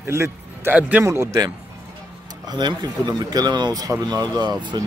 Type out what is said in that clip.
اللي تقدمه لقدام. إحنا يمكن كنا بنتكلم أنا وأصحابي النهارده في.